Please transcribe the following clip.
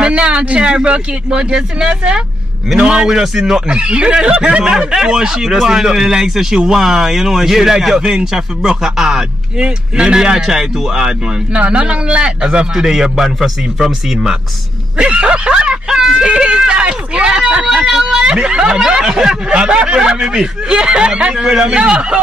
Me not try broke it, but you see me I say? Me no, we don't see nothing. No, she go on like so she want, you know, she like adventure for broke her hard. Yeah. Maybe I try too hard, man. No, no, nothing like that. As of today, you're banned from seeing Max. Jesus Christ. A big brother, maybe. Yeah. A big brother, maybe.